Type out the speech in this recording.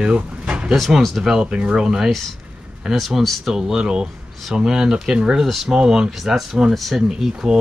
This one's developing real nice, and this one's still little. So I'm gonna end up getting rid of the small one because that's the one that's sitting equal.